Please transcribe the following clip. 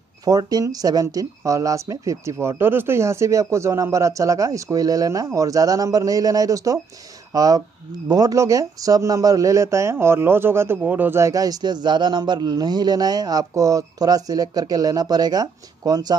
14, 17 और लास्ट में 54। तो दोस्तों यहाँ से भी आपको जो नंबर अच्छा लगा इसको ही ले लेना और ज़्यादा नंबर नहीं लेना है दोस्तों। बहुत लोग हैं सब नंबर ले लेता है और लॉस होगा तो बहुत हो जाएगा, इसलिए ज़्यादा नंबर नहीं लेना है, आपको थोड़ा सिलेक्ट करके लेना पड़ेगा कौन सा।